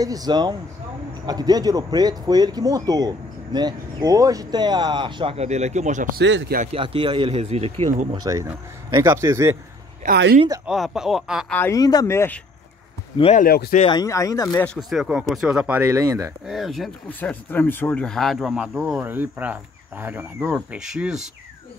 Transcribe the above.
Televisão, aqui dentro de Ouro Preto, foi ele que montou, né? Hoje tem a chácara dele aqui, eu vou mostrar pra vocês, aqui ele reside aqui, eu não vou mostrar aí não. Vem cá pra vocês verem. Ainda, ó, ainda mexe. Não é, Léo, que você ainda mexe com os seus aparelhos ainda? É, a gente conserta transmissor de rádio amador aí para rádio amador, PX.